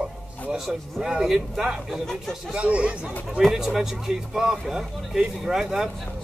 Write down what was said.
That's a really that is an interesting story. We need to mention Keith Parker. Keith, if you're out there.